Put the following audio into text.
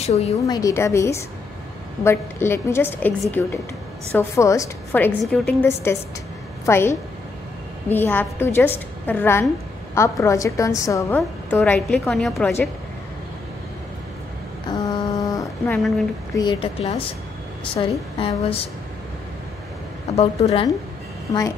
Show you my database, but let me just execute it. So first, for executing this test file, we have to just run our project on server. So right click on your project. No, I'm not going to create a class. Sorry, I was about to run my